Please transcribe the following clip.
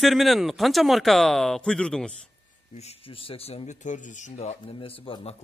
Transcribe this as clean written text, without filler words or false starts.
Менен канча марка куйдурдуңуз? 381, 400, ушундай немеси бар.